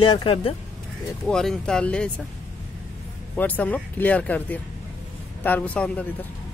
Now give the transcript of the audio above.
Clear कर दिया, एक वायरिंग तार ले ऐसा वायर से हम लोग क्लियर कर दिया, तार घुसा अंदर इधर।